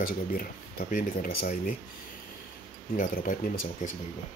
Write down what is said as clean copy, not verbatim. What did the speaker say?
Gak suka bir, tapi dengan rasa ini nggak terlalu pahit, ini masih oke sih bagi gue.